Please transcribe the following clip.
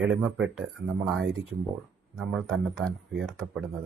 എളിമപ്പെട്ട് നമ്മളായിരിക്കുമ്പോൾ നമ്മൾ തന്നെത്താൻ ഉയർത്തപ്പെടുന്നത്.